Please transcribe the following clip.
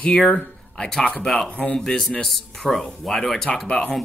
Here, I talk about Home Business Pro. Why do I talk about Home